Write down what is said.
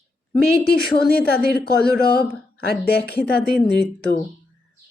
মেয়েটি শোনে তাদের কলরব আর দেখে তাদের নৃত্য।